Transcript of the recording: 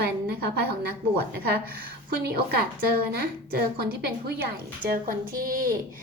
นะคะไพ่ของนักบวชนะคะ คุณมีโอกาสเจอนะ เจอคนที่เป็นผู้ใหญ่ เจอคนที่